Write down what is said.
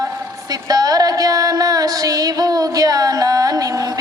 ಸಿದ್ಧರ ಜ್ಞಾನ ಶಿವು ಜ್ಞಾನ.